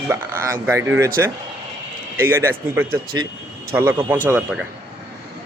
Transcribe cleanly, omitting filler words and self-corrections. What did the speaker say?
গাড়িটি রয়েছে। এই গাড়িটি আস্কিং প্রাইস চাচ্ছি 6,50,000 টাকা।